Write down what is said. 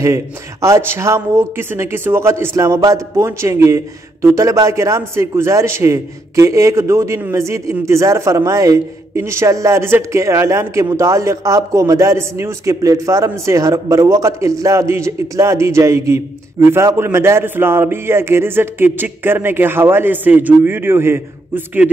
है। आज शाम वो किसी न किसी वक्त इस्लामाबाद पहुंचेंगे। तो तलबा किराम से गुजारिश है कि 1-2 दिन मज़ीद इंतज़ार फरमाए। इंशाअल्लाह रिज़ल्ट के ऐलान के मुताल्लिक़ आपको मदारिस न्यूज़ के प्लेटफार्म से हर बर वक्त इत्तला दी जाएगी। वफ़ाक़ुल मदारिस अरबिया के रिज़ल्ट के चेक करने के हवाले से जो वीडियो है उसकी।